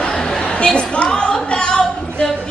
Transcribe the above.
It's all about the